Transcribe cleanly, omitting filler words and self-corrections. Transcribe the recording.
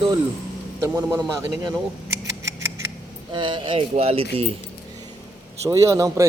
Idol. Tignan mo naman ang makina niya, no? Eh, quality. So, yun ang presyo.